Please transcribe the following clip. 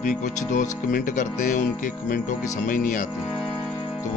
भी कुछ दोस्त कमेंट करते हैं, उनके कमेंटों की समझ नहीं आती। तो।